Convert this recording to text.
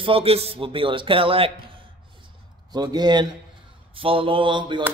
Focus will be on this Cadillac. So again, follow along. We're gonna